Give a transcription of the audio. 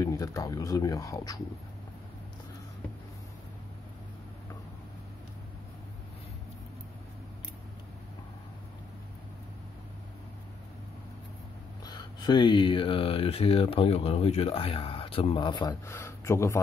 你的导游是没有好处的。所以，有些朋友可能会觉得，哎呀，真麻烦，做个发。